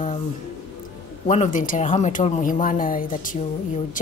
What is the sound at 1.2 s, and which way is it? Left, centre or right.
Speech, centre.